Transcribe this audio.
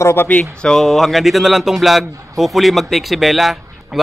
Tropa P. So hanggang dito na lang tong vlog. Hopefully mag-take si Bella.